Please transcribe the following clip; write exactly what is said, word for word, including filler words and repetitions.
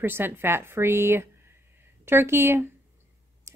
Percent fat-free turkey.